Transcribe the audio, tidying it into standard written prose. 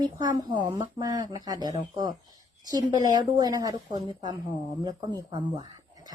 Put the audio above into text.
มีความหอมมากๆนะคะ เดี๋ยวเราก็ชิมไปแล้วด้วยนะคะ ทุกคนมีความหอมแล้วก็มีความหวานนะคะ